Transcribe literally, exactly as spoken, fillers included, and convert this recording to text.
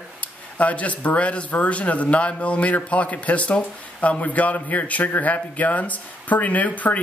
Uh, just Beretta's version of the nine millimeter pocket pistol. Um, we've got them here at Trigger Happy Guns. Pretty new, pretty